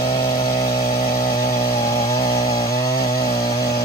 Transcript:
(no speech)